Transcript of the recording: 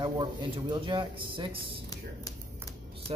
I warp into Wheeljack. 6, Sure.